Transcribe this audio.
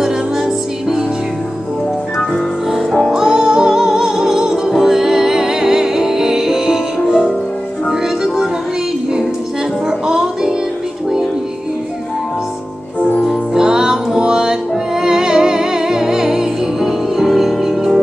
Unless he needs you all the way. Through the good and lean years and for all the in-between years, come what may.